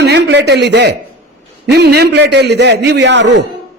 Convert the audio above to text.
Name plate ಎಲ್ಲಿದೆ? ನಿಮ್ name plate ಎಲ್ಲಿದೆ? ನೀವು ಯಾರು?